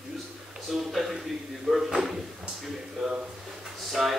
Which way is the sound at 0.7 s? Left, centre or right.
Centre.